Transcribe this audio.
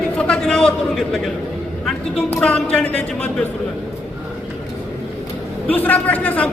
स्वतःच्या नावावर करून घेतलं गेलं आणि तिथून पुढे आमच्या आणि त्यांचे मतभेद सुरू झाले. दुसरा प्रश्न सांगतो.